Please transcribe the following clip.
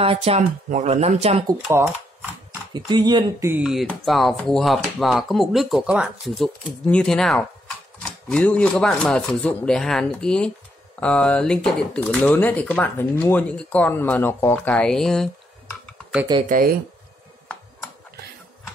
300 hoặc là 500 cũng có. Thì tuy nhiên tùy vào phù hợp và cái mục đích của các bạn sử dụng như thế nào. Ví dụ như các bạn mà sử dụng để hàn những cái linh kiện điện tử lớn ấy thì các bạn phải mua những cái con mà nó có cái.